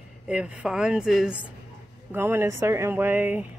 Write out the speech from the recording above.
If funds is going a certain way,